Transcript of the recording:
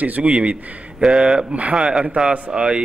Isugu yimid, maxaa arrintaas ay?